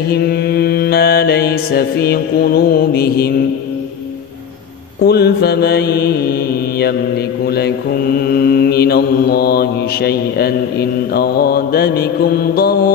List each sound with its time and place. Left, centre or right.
0.1 s mantra: left
5.0 s mantra: left
7.4 s mantra: left